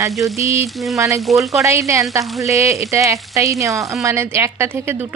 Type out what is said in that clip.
আর যদি মানে গোল কড়াই নেন তাহলে এটা একটাই নেওয়া, মানে একটা থেকে দুটো।